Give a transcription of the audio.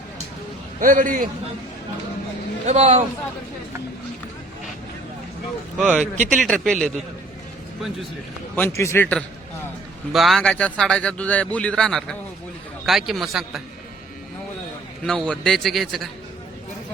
ए गडी, ए भाऊ. होय, किती लिटर पेले दूध? 25 लिटर. 25 लिटर. अंगाच्या साडाच्या दुधा बोलीत राहणार का? काय किंमत सांगता? 90. द्यायचं घ्यायचं काय?